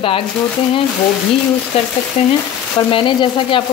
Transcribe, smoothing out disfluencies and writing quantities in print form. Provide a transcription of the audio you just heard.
bags होते हैं वो भी यूज़ कर सकते हैं, पर मैंने जैसा कि आपको